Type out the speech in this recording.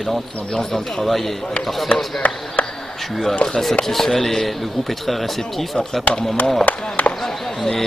L'ambiance dans le travail est parfaite. Je suis très satisfait, le groupe est très réceptif. Après, par moment, on est